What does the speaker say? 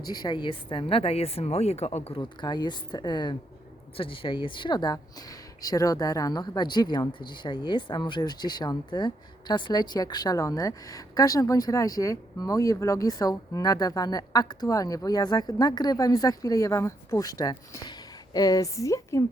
Dzisiaj jestem, nadaję z mojego ogródka. Jest, co dzisiaj jest? Środa. Środa rano, chyba 9 dzisiaj jest, a może już 10. Czas leci jak szalony. W każdym bądź razie moje vlogi są nadawane aktualnie, bo ja nagrywam i za chwilę je Wam puszczę. Z jakim